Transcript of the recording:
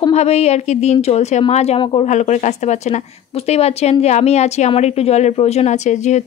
এরকমভাবেই আর কি দিন চলছে। মা জামা কাপড় ভালো করে কাচতে পারছে না, বুঝতেই পারছেন যে আমি আছি, আমার একটু জলের প্রয়োজন আছে যেহেতু।